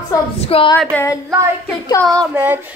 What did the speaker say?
Subscribe and like and comment.